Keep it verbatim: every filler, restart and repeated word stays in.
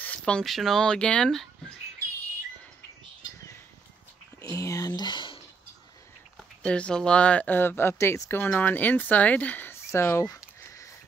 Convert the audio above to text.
Functional again. And there's a lot of updates going on inside, so.